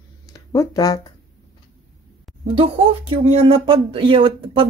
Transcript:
Вот так. В духовке у меня я вот под